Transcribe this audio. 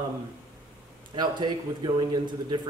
Outtake with going into the different